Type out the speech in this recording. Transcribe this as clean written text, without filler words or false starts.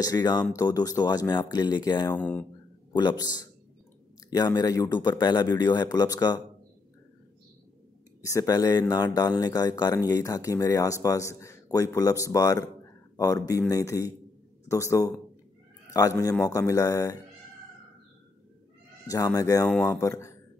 श्री राम। तो दोस्तों आज मैं आपके लिए लेके आया हूँ पुलअप्स। यह मेरा यूट्यूब पर पहला वीडियो है पुलअप्स का। इससे पहले ना डालने का एक कारण यही था कि मेरे आसपास कोई पुलअप्स बार और बीम नहीं थी। दोस्तों आज मुझे मौका मिला है, जहाँ मैं गया हूँ वहाँ पर।